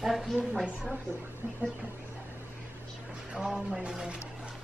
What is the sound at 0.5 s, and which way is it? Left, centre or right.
Speech, centre.